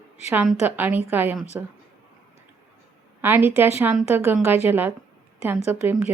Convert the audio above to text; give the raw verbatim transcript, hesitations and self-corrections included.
शांत आणि कायमचं. आणि त्या शांत गंगाजलात त्यांचं प्रेम.